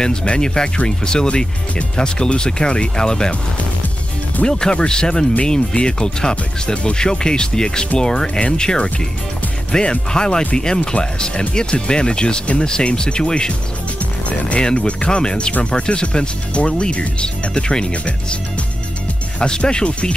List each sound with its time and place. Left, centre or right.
0.0 s speech: left
4.5 s speech: centre
14.6 s speech: left
19.4 s speech: left